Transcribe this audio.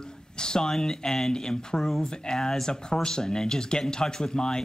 son and improve as a person and just get in touch with my